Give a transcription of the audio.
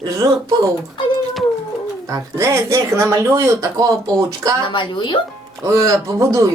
Жук-паук. Так, зараз я їх намалюю такого паучка. Намалюю? Побудую.